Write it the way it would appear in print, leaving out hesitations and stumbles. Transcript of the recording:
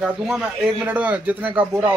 दूंगा मैं 1 मिनट में, जितने का बोरा।